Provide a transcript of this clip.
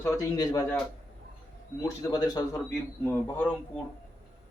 শহর হচ্ছে ইংরেজবাজার, মুর্শিদাবাদের সদর শহর বহরমপুর।